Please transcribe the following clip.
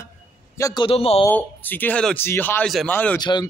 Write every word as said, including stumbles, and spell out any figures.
一個都冇，自己喺度自嗨，成晚喺度唱。